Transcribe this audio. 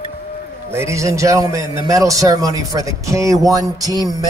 Ladies and gentlemen, the medal ceremony for the K1 team.